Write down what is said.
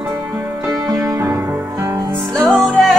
And slow down.